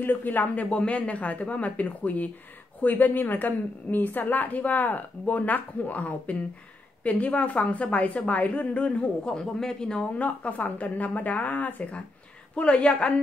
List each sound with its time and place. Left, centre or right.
0.0 s a woman's voice: left
0.7 s a woman's voice: left
10.1 s a woman's voice: left